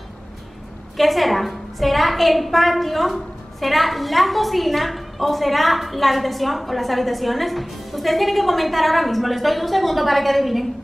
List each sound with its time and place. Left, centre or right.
0.9 s a woman's voice: centre